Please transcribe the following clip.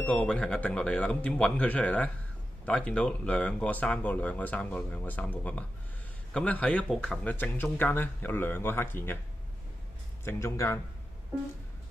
一個永恆嘅定律嚟啦。咁點揾佢出嚟呢？大家見到兩個、三個、兩個、三個、兩個、三個噶嘛？咁咧喺一部琴嘅正中間呢，有兩個黑鍵嘅，正中間。